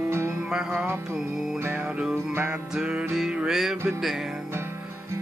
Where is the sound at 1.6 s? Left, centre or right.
Right.